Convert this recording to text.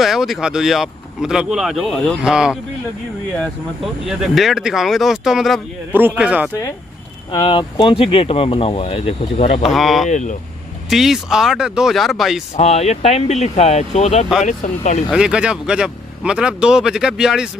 है वो दिखा दो जी आप, मतलब बिल्कुल आ जाओ आ जाओ। हाँ। भी लगी हुई है इसमें तो, ये देखो। डेट दिखाओगे दोस्तों, मतलब प्रूफ के साथ। से, कौन सी डेट में बना हुआ है देखो जिगारा भाई। हाँ। ये लो। 30/8/2022। हाँ, ये टाइम भी लिखा है 14:42:47। अरे गजब गजब, मतलब 2:42।